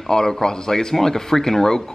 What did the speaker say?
autocross. It's more like a freaking road